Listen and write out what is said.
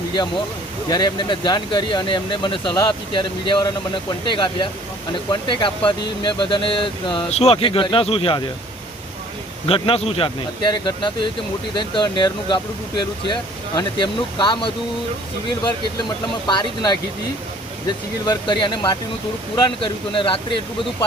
મીડિયામાં જ્યારે એમને મેં જાણ કરી અને એમને મને સલાહ આપી, ત્યારે મીડિયાવાળાને મને કોન્ટેક આપ્યા અને કોન્ટેક આપવાથી મેં બધાને શું આખી ઘટના શું છે આજે? ઘટના શું છે આજની? અત્યારે ઘટના તો એ કે મોટી થઈને તો નહેરનું ગાબડું તૂટેલું છે અને તેમનું કામ હતું સિવિલ વર્ક, એટલે મતલબમાં પારી જ નાખી હતી, જે સિવિલ વર્ક કરી અને માટીનું થોડું પુરાણ કર્યું હતું અને રાત્રે એટલું બધું.